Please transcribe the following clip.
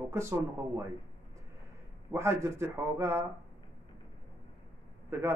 Oo ka soo noqon waayey. Waxaa jirtay xoogaa dagaal.